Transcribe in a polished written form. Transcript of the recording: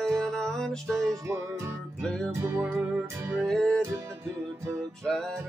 An honest day's work, lived the words and read in the good books.